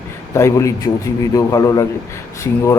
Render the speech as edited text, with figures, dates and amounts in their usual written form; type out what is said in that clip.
তাই বলি জ্যোতির্বিদও ভালো লাগে। সিংহ।